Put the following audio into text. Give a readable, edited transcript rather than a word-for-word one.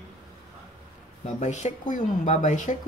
Babisect ko yung